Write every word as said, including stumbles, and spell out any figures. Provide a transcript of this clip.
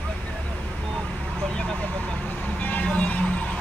करते हैं ना, उनको बढ़िया खासा बचत।